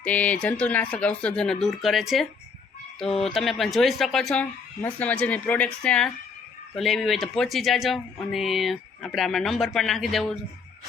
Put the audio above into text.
તે જંતુનાશક ઔષધોને દૂર કરે છે. તો તમે પણ જોઈ શકો છો, મસ્ત મજાની પ્રોડક્ટ છે આ. તો લેવી હોય તો પહોંચી જાજો અને આપણે આમાં નંબર પણ નાખી દેવું.